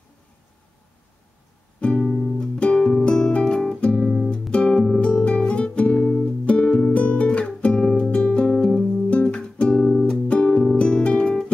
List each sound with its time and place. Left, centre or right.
1.8 s music: left
2.0 s music: centre
2.4 s music: left
4.3 s music: left